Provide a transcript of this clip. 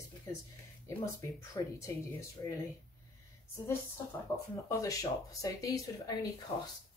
Because it must be pretty tedious, really. So this stuff I got from the other shop. So these would have only cost